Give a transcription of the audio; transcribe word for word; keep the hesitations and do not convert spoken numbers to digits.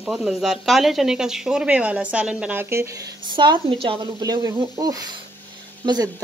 बहुत मज़ेदार काले चने का शोरबे वाला सालन बना के साथ में चावल उबले हुए हों, उफ मज़ेदार।